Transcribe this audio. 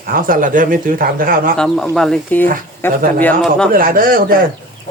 เอาสั่นละเดี๋ยวไม่ถือถามจะเข้าเนาะ ตามบ้านเลขที่กับทะเบียนรถเนาะ ขอบคุณหลายๆเด้อคุณยาย